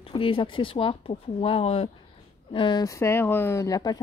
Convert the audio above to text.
Tous les accessoires pour pouvoir faire de la pâte.